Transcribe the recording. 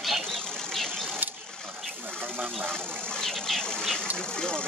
帮帮忙。